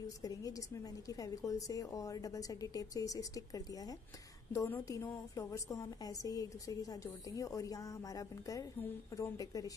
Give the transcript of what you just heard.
Use करेंगे, जिसमें मैंने कि फेविकोल से और double sided tape से इसे स्टिक कर दिया है। दोनों तीनों फ्लावर्स को हम ऐसे ही एक दूसरे के साथ जोड़ देंगे और यहाँ हमारा बनकर रोम डेकोरेशन।